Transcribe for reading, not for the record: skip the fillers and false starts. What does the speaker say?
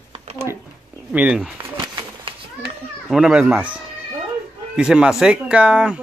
Miren, una vez más. Dice Maseca.